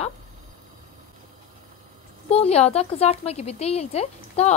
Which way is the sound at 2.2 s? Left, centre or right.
Left.